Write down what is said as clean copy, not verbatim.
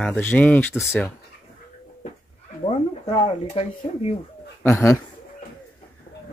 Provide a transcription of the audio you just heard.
Gente do céu. Bora no cara ali, que aí você viu. Aham.